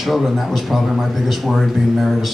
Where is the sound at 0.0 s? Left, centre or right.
Centre.